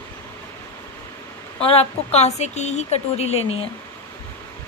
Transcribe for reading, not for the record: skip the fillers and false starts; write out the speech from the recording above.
और आपको कांसे की ही कटोरी लेनी है।